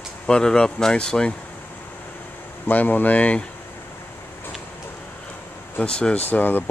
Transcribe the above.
Budded up nicely. My Monet. This is the